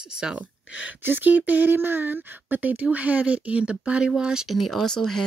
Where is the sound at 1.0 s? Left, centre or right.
Right.